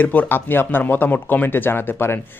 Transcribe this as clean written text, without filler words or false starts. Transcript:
এরপর আপনি আপনার মতামত কমেন্টে জানাতে পারেন।